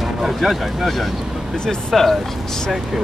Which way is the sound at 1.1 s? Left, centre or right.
Centre.